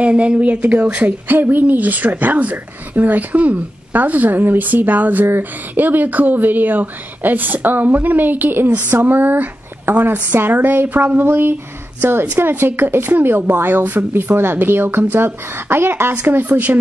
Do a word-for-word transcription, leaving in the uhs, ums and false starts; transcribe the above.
And then we have to go say, hey, we need to destroy Bowser. And we're like, hmm, Bowser's on. And then we see Bowser. It'll be a cool video. It's um, we're gonna make it in the summer on a Saturday probably. So it's gonna take, it's gonna be a while for before that video comes up. I gotta ask him if we should.